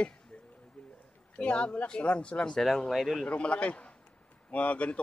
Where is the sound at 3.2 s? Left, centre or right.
Left.